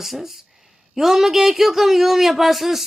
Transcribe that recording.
Yoruma gerek yok ama yorum yaparsanız.